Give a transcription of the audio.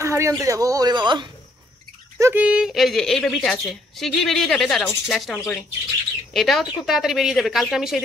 হাড়ি আনতে যাবো, ওরে বাবা। তো কি এই যে এই বেবিটা আছে, শীঘ্রই বেরিয়ে যাবে। দাঁড়াও ফ্ল্যাশটা অন করে নি। এটাও তো খুব তাড়াতাড়ি বেরিয়ে যাবে। কালকে আমি সেই